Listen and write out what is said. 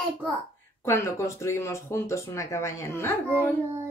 Cuando construimos juntos una cabaña en un árbol.